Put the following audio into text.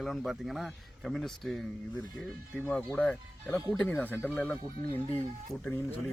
பார்த்தீங்கன்னா கம்யூனிஸ்ட் இது இருக்குது, திமுக கூட எல்லாம் கூட்டணி தான். சென்ட்ரலில் எல்லாம் கூட்டணி, என்டி கூட்டணின்னு சொல்லி.